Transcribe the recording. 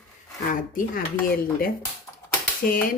ആദ്യം അവിയലിന്റെ ചേന.